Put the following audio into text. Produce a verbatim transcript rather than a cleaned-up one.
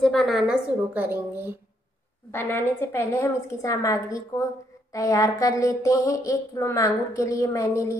इसे बनाना शुरू करेंगे। बनाने से पहले हम इसकी सामग्री को तैयार कर लेते हैं। एक किलो मांगुर के लिए मैंने ली।